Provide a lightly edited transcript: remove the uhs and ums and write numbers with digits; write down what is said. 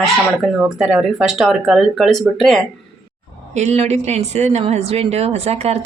ನಾಷ್ಟ ಮಾಡ್ಕೊಂಡು ಹೋಗ್ತಾರೆ. ಅವ್ರಿಗೆ ಫಸ್ಟ್ ಅವ್ರಿಗೆ ಕಳಿಸ್ಬಿಟ್ರೆ. ಇಲ್ಲಿ ನೋಡಿ ಫ್ರೆಂಡ್ಸ್, ನಮ್ಮ ಹಸ್ಬೆಂಡು ಹೊಸ ಕಾರ್.